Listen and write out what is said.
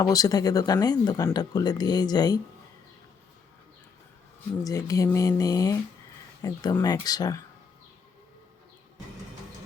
বসে থাকে দোকানে, দোকানটা খুলে দিয়েই যাই। যে ঘেমে নিয়ে একদম একসা।